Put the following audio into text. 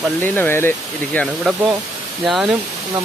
വള്ളീന്റെ മേലെ ഇരിക്കുകയാണ്. ഇവിടെ ഇപ്പോൾ ഞാനും